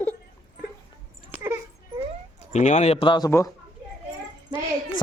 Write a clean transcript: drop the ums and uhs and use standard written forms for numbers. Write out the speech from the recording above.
ఇంకేమైనా చెప్తావా సుబ్బు?